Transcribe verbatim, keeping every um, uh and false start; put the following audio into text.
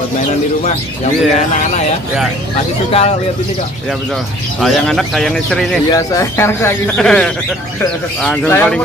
Buat mainan di rumah yang Iya. punya anak-anak ya. Ya. Pasti suka lihat ini kok. Ya betul. Sayang anak, sayang istri nih. Iya, sayang anak, sayang istri. Sayang Langsung calling.